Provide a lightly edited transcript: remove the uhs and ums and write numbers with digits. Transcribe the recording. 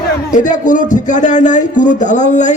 এতিয়া কোনো ঠিকাদাৰ নাই, কোনো দালাল নাই।